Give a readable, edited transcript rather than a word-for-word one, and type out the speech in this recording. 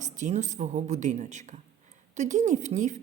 Стіну свого будиночка. Тоді Ніф-Ніф.